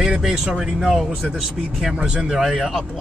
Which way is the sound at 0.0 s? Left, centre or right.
Centre.